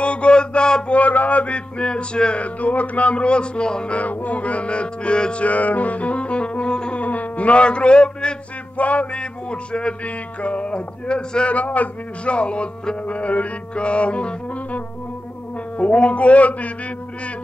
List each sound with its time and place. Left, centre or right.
0.0 s mantra: left
0.9 s a sound: left
2.4 s speech: left
3.9 s speech: left
7.0 s a sound: left
8.7 s music: left
10.0 s a sound: left
11.5 s speech: left
15.8 s speech: left